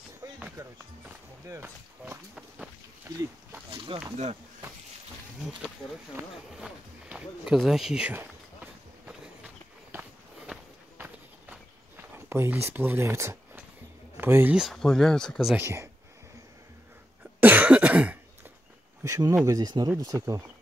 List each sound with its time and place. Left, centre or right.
0.2 s music: right
0.6 s speech: right
3.1 s speech: right
3.9 s speech: right
7.1 s speech: centre
9.0 s walk: centre
12.3 s speech: right
14.7 s speech: centre
15.5 s speech: right
17.4 s cough: right
19.0 s speech: right